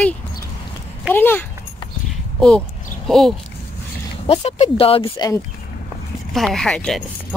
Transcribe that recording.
Hey, tara na. Oh. What's up with dogs and fire hydrants?